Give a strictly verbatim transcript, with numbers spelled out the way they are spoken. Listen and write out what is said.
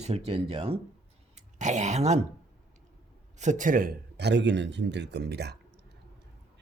있을지언정 다양한 서체를 다루기는 힘들 겁니다.